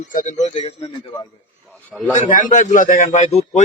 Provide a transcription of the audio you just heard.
4 দিন ধরে দেখে শুনে নিতে পারবে। ভ্যান পাইপ গুলা দেখেন ভাই, দুধ কই।